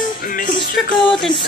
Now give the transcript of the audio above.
Mr. Golden.